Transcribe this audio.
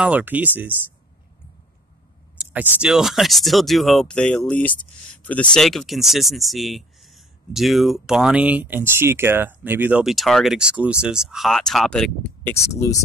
Pieces. I still do hope they at least, for the sake of consistency, do Bonnie and Chica. Maybe they'll be Target exclusives, Hot Topic exclusives.